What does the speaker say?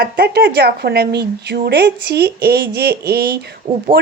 পাতাটা যখন আমি জুড়েছি, এই যে এই উপর।